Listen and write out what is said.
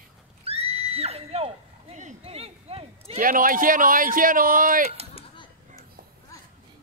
เคลียร์หน่อยเคลียร์หน่อยเคลียร์หน่อย